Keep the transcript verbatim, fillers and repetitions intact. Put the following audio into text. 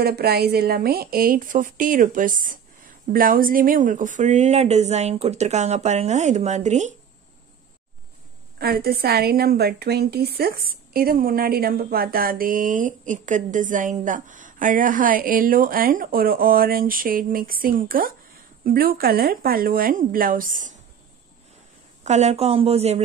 Price எல்லாமே eight fifty rupees. ப்ளவுஸ்லேயுமே உங்களுக்கு ஃபுல்லாக டிசைன் கொடுத்துருக்காங்க பாருங்கள், இது மாதிரி. அடுத்து saree number twenty six. இது முன்னாடி நம்ம பார்த்த அதே இக்கத் டிசைன் தான். அழகாக எல்லோ அண்ட் ஒரு orange shade மிக்சிங்க்கு blue colour pallu and blouse. Colour combos எவ்வளோ.